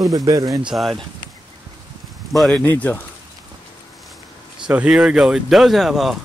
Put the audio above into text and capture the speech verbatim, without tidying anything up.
Little bit better inside, but it needs a, so here we go. It does have a